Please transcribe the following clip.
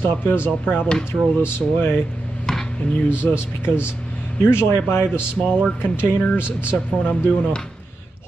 Stuff is, I'll probably throw this away and use this because usually I buy the smaller containers, except for when I'm doing a